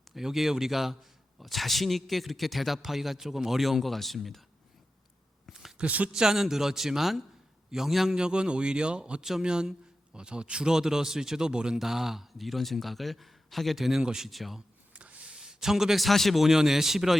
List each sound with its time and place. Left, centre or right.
0.1 s speech: centre
6.1 s speech: centre
8.1 s speech: right
11.8 s speech: centre
14.3 s speech: centre
14.9 s a sound: right
15.4 s a man's voice: centre
16.0 s speech: centre
16.4 s speech: centre